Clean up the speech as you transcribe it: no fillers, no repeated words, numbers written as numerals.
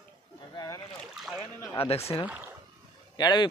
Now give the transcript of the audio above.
ଆର୍ ଦେଖସି ଇଆଡ଼େ ବି।